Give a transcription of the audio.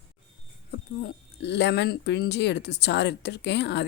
அப்புறம் லெமன் பிழிஞ்சு எடுத்து சாறு எடுத்துருக்கேன்.